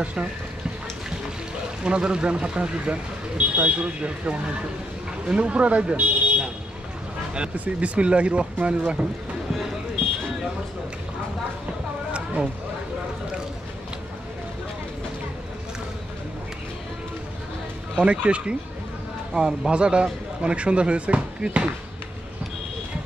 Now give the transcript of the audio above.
না, ওনাদেরও দেন, হাতে হাতে দেন, একটু ট্রাই করে দেখুন কেমন হয়েছে। এমনি উপরেটাই দেন। বিসমিল্লাহির রহমানির রহিম। ও অনেক টেস্টি, আর ভাজাটা অনেক সুন্দর হয়েছে, ক্রিস্পি।